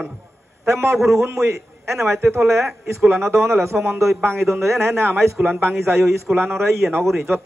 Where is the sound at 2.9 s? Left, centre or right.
Right.